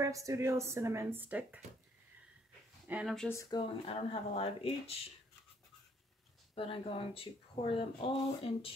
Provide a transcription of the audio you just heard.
Craft Studio Cinnamon Stick. And I'm just going, I don't have a lot of each, but I'm going to pour them all into